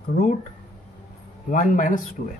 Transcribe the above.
Root 1 minus 2 a.